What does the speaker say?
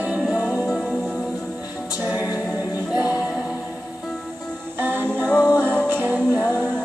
No turning back. I know I cannot.